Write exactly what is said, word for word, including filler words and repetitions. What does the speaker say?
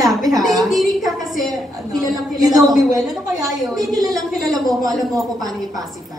Sabi ha? Hindi, hindi rin ka kasi kilalang kilala mo. You know me well. Ano kaya yun? Hindi, kilalang kilala mo ko. Alam mo ako paano i-pacify.